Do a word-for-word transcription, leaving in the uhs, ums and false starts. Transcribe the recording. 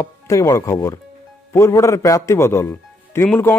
থেকে বড় খবর, পুরভোটের প্রার্থী বদল। তৃণমূল।